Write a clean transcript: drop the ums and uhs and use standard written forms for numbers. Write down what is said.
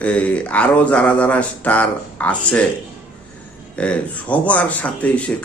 আরও যারা যারা স্টার আছে সবার সাথেই সে।